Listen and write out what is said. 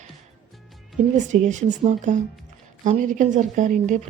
Investigations നോക്കാം. American സർക്കാരിന്റെ.